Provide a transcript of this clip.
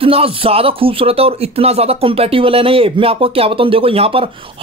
इतना ज्यादा खूबसूरत है और इतना ज्यादा कंपेटिबल है ना ये, मैं आपको क्या बताऊं। देखो यहाँ पर।